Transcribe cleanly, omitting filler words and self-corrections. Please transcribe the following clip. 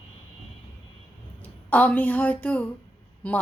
আমি হয়তো।